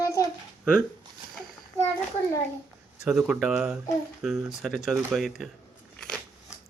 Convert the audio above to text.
ఆ? చదువుకుంటావా? సరే, చదువుకో అయితే.